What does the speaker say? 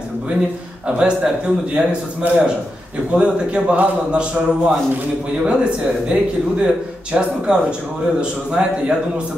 Ви повинні вести активну діяльність в соцмережах. І коли таке багато нашарувань вони появилися, деякі люди, чесно кажучи, говорили, що, знаєте, я думав, що це